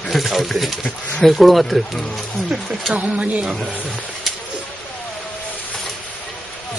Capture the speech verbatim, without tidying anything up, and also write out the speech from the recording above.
倒れてる。え、転がってる。うん。あ、ほんまに。